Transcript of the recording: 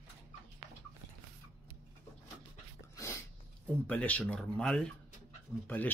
Un pelexo normal, un pelexo.